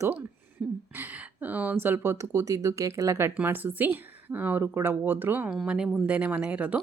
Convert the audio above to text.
ಒಂದು ಸ್ವಲ್ಪ ಹೊತ್ತು ಕೂತಿದ್ದು, ಕೇಕೆಲ್ಲ ಕಟ್ ಮಾಡಿಸಿ ಅವರು ಕೂಡ ಹೋದರು. ಮನೆ ಮುಂದೆನೇ ಮನೆ ಇರೋದು.